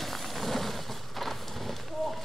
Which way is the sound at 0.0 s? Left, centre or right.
Centre.